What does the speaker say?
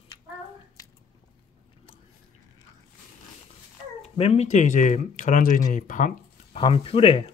맨 밑에 이제 가라앉아 있는 이 밤 퓨레.